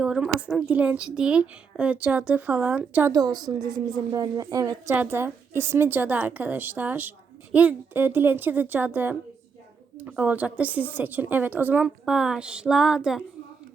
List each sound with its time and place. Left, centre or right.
0.0 s a sound: centre
0.3 s a woman's voice: centre
3.1 s a woman's voice: right
4.1 s speech: right
5.0 s a woman's voice: right
12.0 s a woman's voice: centre